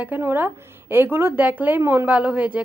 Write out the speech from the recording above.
দেখেন ওরা এগুলো দেখলেই মন ভালো হয়ে যায়।